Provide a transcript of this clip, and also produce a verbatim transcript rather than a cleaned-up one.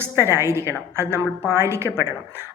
വിശ്വസ്തരായിരിക്കണം, അത് നമ്മൾ പാലിക്കപ്പെടണം.